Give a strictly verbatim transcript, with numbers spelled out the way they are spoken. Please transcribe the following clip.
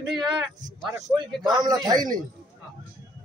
नहीं है, हमारा कोई मामला था ही नहीं।